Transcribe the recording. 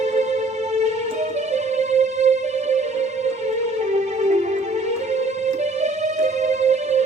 (no speech)